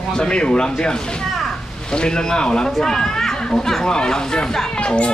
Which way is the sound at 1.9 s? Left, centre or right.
Left.